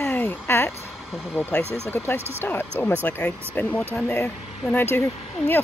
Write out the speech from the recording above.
At, of all places, a good place to start. It's almost like I spend more time there than I do in the